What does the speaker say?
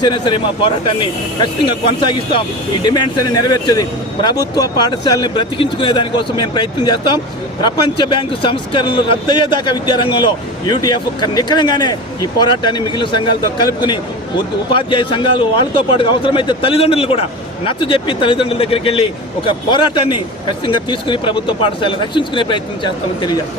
అయినా సరే మా పోరాటాన్ని ఖచ్చితంగా కొనసాగిస్తాం. ఈ డిమాండ్స్ అన్ని నెరవేర్చేది ప్రభుత్వ పాఠశాలని బ్రతికించుకునే దానికోసం మేము ప్రయత్నం చేస్తాం. ప్రపంచ బ్యాంకు సంస్కరణలు రద్దయ్యేదాకా విద్యారంగంలో యూటీఎఫ్ నికరంగానే ఈ పోరాటాన్ని మిగిలిన సంఘాలతో కలుపుకుని ఉపాధ్యాయ సంఘాలు వాళ్ళతో పాటు అవసరమైతే తల్లిదండ్రులు కూడా నచ్చజెప్పి తల్లిదండ్రుల దగ్గరికి వెళ్ళి ఒక పోరాటాన్ని ఖచ్చితంగా తీసుకుని ప్రభుత్వ పాఠశాల రక్షించుకునే ప్రయత్నం చేస్తామని తెలియజేస్తాం.